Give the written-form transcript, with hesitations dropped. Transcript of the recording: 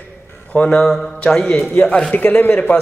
होना चाहिए। ये आर्टिकल है मेरे पास।